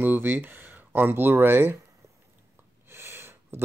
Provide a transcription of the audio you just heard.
Movie on Blu-ray.